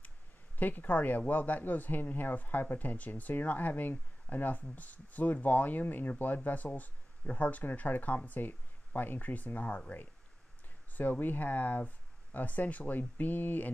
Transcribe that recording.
Tachycardia, well, that goes hand in hand with hypotension. So you're not having enough fluid volume in your blood vessels. Your heart's going to try to compensate by increasing the heart rate. So we have essentially B and